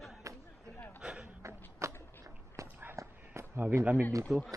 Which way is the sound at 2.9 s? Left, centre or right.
Right.